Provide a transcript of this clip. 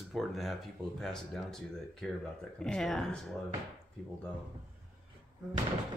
Important to have people to pass it down to that care about that kind of stuff. Because a lot of people don't.